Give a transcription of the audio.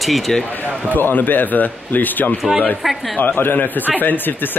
Strategic. I put on a bit of a loose jumper, although I don't know if it's offensive to say.